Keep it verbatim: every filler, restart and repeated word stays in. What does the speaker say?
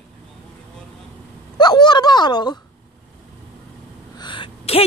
What water bottle? Can